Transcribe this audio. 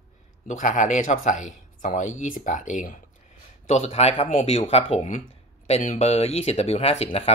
ลูกค้าฮาร์เลย์ชอบใส่ 220 บาทเอง ตัวสุดท้ายครับ Mobil ครับผมเป็นเบอร์ 20W50 นะครับ